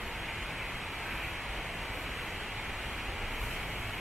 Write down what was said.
(no speech)